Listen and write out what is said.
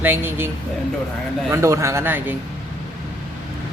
แรงจริง แต่มันโดดหากันได้ ๆ มันโดดหากันได้จริง